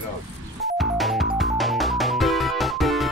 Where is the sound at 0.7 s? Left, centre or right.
Centre.